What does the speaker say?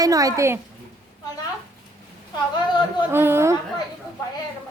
หน่อยติ เอานะ เขาก็เอิ้น อือ ไปกูไปแอร์